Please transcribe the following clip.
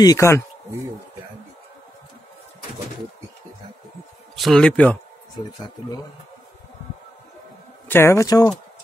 Ikan. Iya, jadi. Ekor putih satu. Selip ya? Selip satu doang. Cewek cowok?